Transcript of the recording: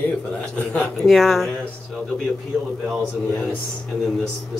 You for that. That's gonna happen. Yeah. Yes. So there'll be a peal of bells and then this.